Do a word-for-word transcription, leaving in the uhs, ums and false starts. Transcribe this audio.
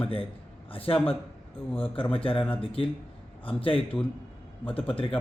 आहेत, अशा मत कर्मचाऱ्यांना देखील आमच्या इथून मतपत्रिका.